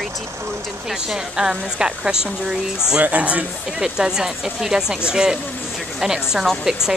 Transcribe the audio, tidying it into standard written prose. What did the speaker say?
Deep wound infection. Patient has got crush injuries. If he doesn't get an external fixator.